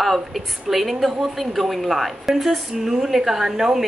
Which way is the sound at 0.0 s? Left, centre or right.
Centre.